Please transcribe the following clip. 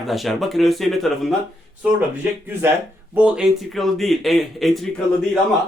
Arkadaşlar bakın ÖSYM tarafından sorulabilecek güzel, bol entrikalı değil ama.